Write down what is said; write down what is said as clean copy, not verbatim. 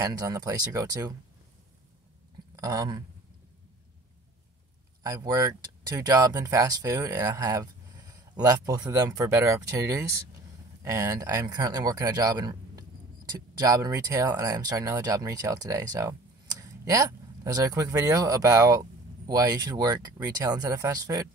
Depends on the place you go to. I've worked 2 jobs in fast food, and I have left both of them for better opportunities. And I am currently working a job in retail, and I am starting another job in retail today. So, yeah, there's a quick video about why you should work retail instead of fast food.